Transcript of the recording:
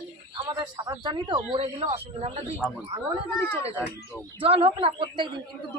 আমাদের সাঁতার জানি তো, মরে গেলেও অসুবিধা। আমরা যদি ভাঙনে যদি চলে যাই, জল হোক না প্রত্যেক দিন, কিন্তু।